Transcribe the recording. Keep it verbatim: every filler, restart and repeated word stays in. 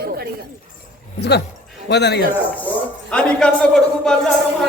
ఉంచుకో, పోతాను ఇక. అని కన్న కొడుకు బల్లారం.